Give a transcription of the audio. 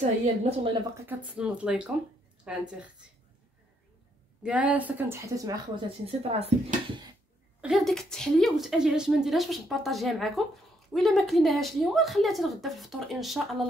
حتى هي البنات والله الا باقا كتصنت ليكم. ها انت أختي جالسة كنتحدث مع خواتاتي، نسيت راسي غير ديك التحلية، قلت اجي علاش ما نديرهاش باش نبارطاجيها معكم، ولا ما كليناهاش اليوم نخليها حتى الغدا في الفطور ان شاء الله.